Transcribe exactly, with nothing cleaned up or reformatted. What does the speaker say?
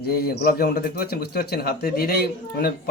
যে এই গোলাপ জামুনটা দেখতে পাচ্ছেন, বুঝতে পারছেন, হাতে দিলেই মানে।